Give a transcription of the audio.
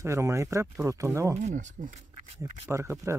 E română, e prea rotundă, mă. Românească. E parcă prea.